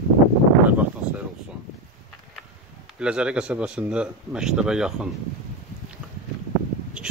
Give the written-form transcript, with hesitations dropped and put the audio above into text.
Hər vaxtınız xeyir olsun. Biləcəri qəsəbəsində məktəbə yaxın 2